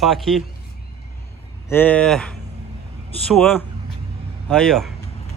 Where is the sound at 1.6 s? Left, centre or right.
Centre.